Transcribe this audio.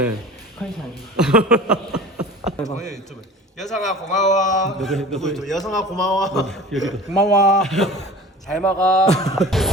컨디션. 정현이 유튜브. 여상아 고마워. 여성아 고마워. 고마워. 잘 먹어.